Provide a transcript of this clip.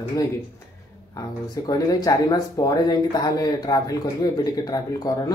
ନାଇଁ କି? ଆଉ ସେ କହିଲେ ଯାଇ 4 ମାସ ପରେ ଯାଇକି ତାହେଲେ ଟ୍ରାଭେଲ୍ କରିବ, ଏବେ ଟିକେ ଟ୍ରାଭେଲ୍ କରନା।